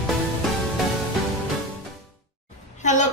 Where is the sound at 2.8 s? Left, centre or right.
Left.